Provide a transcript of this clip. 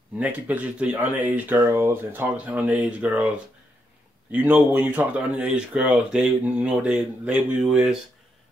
Naked pictures to underage girls and talking to underage girls. You know when you talk to underage girls, they you know they label you as.